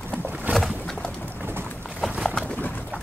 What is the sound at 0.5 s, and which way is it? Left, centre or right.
Boat, right.